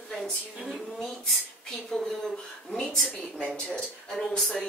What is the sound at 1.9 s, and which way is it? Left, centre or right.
Speech, centre.